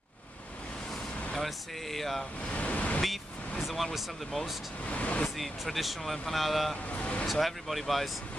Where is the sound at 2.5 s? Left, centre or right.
Left.